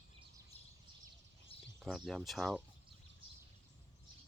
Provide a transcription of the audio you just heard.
อากาศยามเช้า